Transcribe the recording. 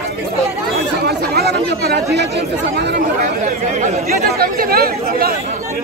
సమాధానం చెప్పారా? జిహెచ్ఎంసీ సమాధానం చెప్పారా?